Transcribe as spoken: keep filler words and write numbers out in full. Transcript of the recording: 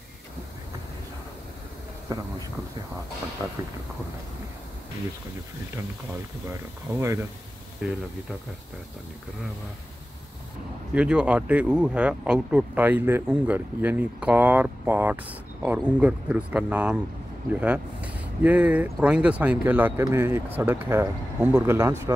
ज़रा मुश्किल से हाथ पड़ता है फिल्टर खोलने के लिए। ये इसका जो फिल्टर निकाल के बाहर रखा हुआ है इधर, तेल अभी तक आहिस्ता आहिस्ता निकल रहा है बाहर। ये जो आटे ऊ है आउटो टाइले उंगर, यानी कार पार्ट्स और उंगर फिर उसका नाम जो है, ये प्रोइंगसहाइम के इलाके में एक सड़क है होमबुर्गर।